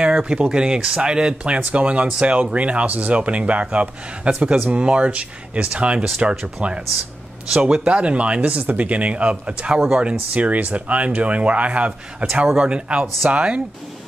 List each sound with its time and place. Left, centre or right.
0.0 s speech: centre